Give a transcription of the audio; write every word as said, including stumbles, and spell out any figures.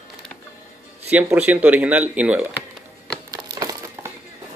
cien por ciento original y nueva.